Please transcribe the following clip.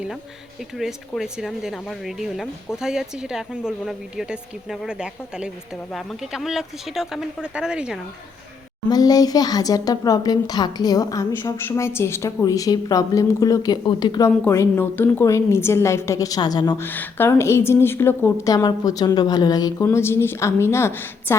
নিলাম, একটু রেস্ট করেছিলাম, দেন আবার রেডি হলাম। কোথায় যাচ্ছি সেটা এখন বলবো না, ভিডিওটা স্কিপ না করে দেখো, তাহলেই বুঝতে পারবো। আমাকে কেমন লাগছে সেটাও কমেন্ট করে তাড়াতাড়ি জানাও। আমার লাইফে হাজারটা প্রবলেম থাকলেও আমি সবসময় চেষ্টা করি সেই প্রবলেমগুলোকে অতিক্রম করে নতুন করে নিজের লাইফটাকে সাজানো, কারণ এই জিনিসগুলো করতে আমার প্রচণ্ড ভালো লাগে। কোনো জিনিস আমি না।